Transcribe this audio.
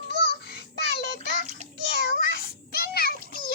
তাহলে তো কেউ আসতে না।